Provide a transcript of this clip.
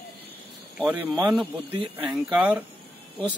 और ये मन, बुद्धि, अहंकार उस